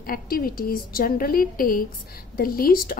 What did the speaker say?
Activities generally takes the least.